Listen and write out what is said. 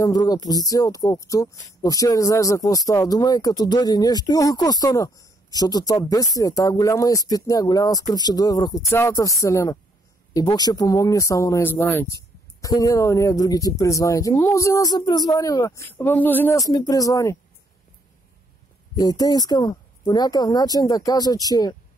Друга позиция, отколкото въобще не знаеш за какво става дума и като дойде нещо, и какво стана? Защото това бедствие, тази голяма изпитня, голяма скръб ще дойде върху цялата вселена. И Бог ще помогне само на избраните. Не на ония другите призваните. Мнозина са призвани, бе. Абе, мнозина сме призвани. И те искам по някакъв начин да кажа, че